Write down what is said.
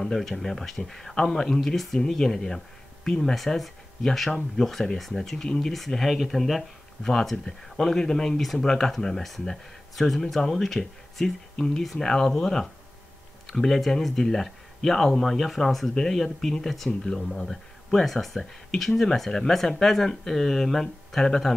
Öyrənməyə başlayın. Amma ingilis dilini yenə deyirəm, bilməsəz yaşam yox səviyyəsində. Çünki ingilis dili həqiqətən də vacibdir. Ona görə də mən ingilis dilini bura qatmıram əslində. Sözümün canı odur ki, siz ingilis dilinə əlavə olaraq biləcəyiniz dillər ya alman, ya fransız belə, ya da birini də çin dili olmalıdır. Bu əsasdır. İkinci məsələ, məsələn, bəzən mən tələbə.